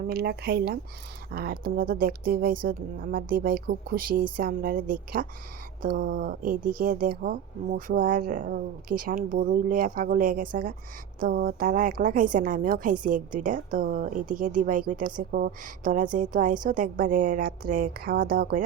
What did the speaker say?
মিল্লা খাইলাম। আর তোমরা তো দেখতেই পাইছো আমার দিবাই খুব খুশি হয়েছে আমরা দেখা। তো এইদিকে দেখো মসু আর কিষান বড়ই লইয়া পাগল হয়ে গেছে গা। তো তারা একলা খাইছে না, আমিও খাইছি এক দুইটা। তো এইদিকে দিবাই কইতাছে কো তোরা যেহেতু আইছো একবারে রাত্রে খাওয়া দাওয়া করে।